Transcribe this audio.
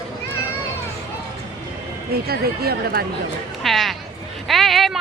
এইটা দেখি আমরা বাড়ি যাবো। হ্যাঁ, এই।